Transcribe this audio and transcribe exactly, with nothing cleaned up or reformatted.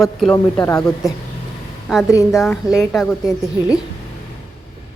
Kilometre ಆಗುತ್ತೆ. ಆದ್ದರಿಂದ late ಆಗುತ್ತೆ ಅಂತ ಹೇಳಿ.